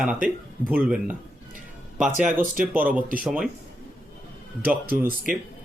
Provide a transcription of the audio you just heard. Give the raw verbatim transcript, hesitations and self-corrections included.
জানাতে ভুলবেন না। পাঁচই আগস্টের পরবর্তী সময় ডক্টর ইউনূসকে।